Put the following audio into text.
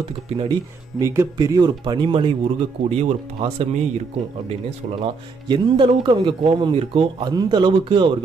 பின்னாடி மிகப்பெரிய ஒரு பனிமலை உருகக்கூடிய ஒரு பாசமே இருக்கும் அப்படின்னு சொல்லலாம். எந்த அளவுக்கு அவங்க கோபம் இருக்கோ அந்த அளவுக்கு அவர்கள்.